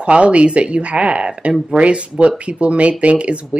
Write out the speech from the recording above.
qualities that you have. Embrace what people may think is